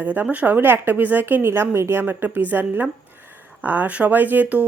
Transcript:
তো আমরা সবাই মিলে একটা পিৎজাকে নিলাম, মিডিয়াম একটা পিৎজা নিলাম। আর সবাই যেহেতু